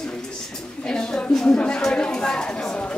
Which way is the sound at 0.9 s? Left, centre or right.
Centre.